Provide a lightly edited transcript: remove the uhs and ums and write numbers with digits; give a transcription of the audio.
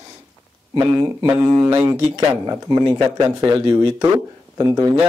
Meninggikan atau meningkatkan value itu tentunya.